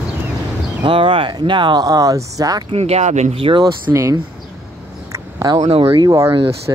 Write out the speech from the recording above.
Alright, now, Zach and Gavin, if you're listening, I don't know where you are in the city.